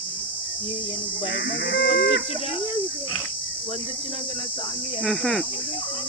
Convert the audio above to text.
எனக்கு பயமா இருக்குது. வந்துச்சுனாக்க நான் சாமி.